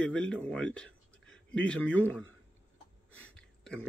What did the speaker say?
At vælte overalt, ligesom jorden. Den.